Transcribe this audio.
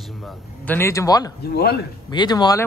दिनेश जम्वाल। जम्वाल? भैया जम्वाल है।